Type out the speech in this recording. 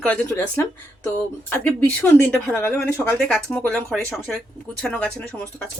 করার জন্য চলে আসলাম। তো আজকে ভীষণ দিনটা ভালো গেল, মানে সকাল থেকে কাজকর্ম করলাম, ঘরে সংসারে গুছানো গাছানো সমস্ত কাজ।